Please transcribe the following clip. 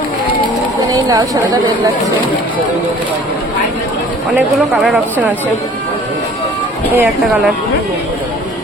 এখানে এই লাল সাদাটা বেশ লাগছে। অনেকগুলো কালার অপশন আছে। এই একটা কালার।